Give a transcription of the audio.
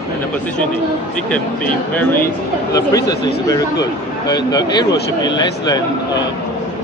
And the positioning, it can be very, the precision is very good. The error should be less than.